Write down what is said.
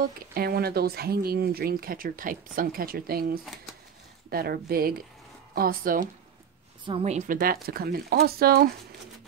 And one of those hanging dream catcher type suncatcher things that are big also. So I'm waiting for that to come in also.